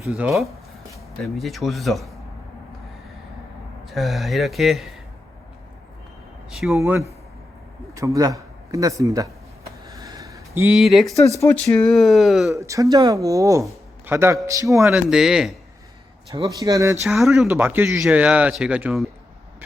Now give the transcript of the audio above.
조수석, 그 다음에 이제 조수석. 자, 이렇게 시공은 전부 다 끝났습니다. 이 렉스턴 스포츠 천장하고 바닥 시공하는데 작업 시간은 하루 정도 맡겨 주셔야 제가 좀.